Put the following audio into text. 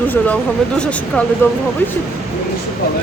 Дуже довго. Ми дуже шукали довго вихід.